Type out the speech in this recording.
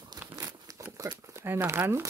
Gucken, mit einer Hand.